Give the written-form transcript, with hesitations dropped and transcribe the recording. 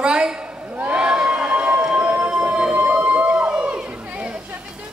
Right?